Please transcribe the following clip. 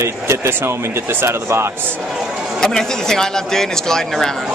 Get this home and get this out of the box? I mean, I think the thing I love doing is gliding around.